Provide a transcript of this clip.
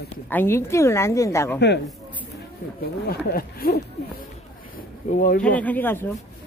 아니, 1등은 안 된다고. 차를 가져가서.